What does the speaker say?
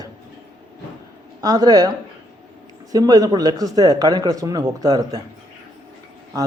ಆದರೆ ಸಿಂಹ ಇದನ್ನು ಕೂಡ ಲೆಕ್ಕಿಸದೆ ಕಾಡಿನ ಕಡೆ ಸುಮ್ಮನೆ ಹೋಗ್ತಾ ಇರುತ್ತೆ.